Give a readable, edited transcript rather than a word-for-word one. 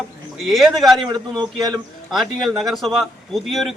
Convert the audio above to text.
ഏത് കാര്യം എടുത്തു നോക്കിയാലും ആറ്റിങ്ങൽ നഗരസഭ പുതിയൊരു.